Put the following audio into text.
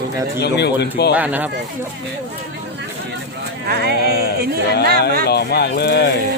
นาทีลุงพลถึงบ้านนะครับ ไอ้นี่หันหน้ามา หล่อมากเลย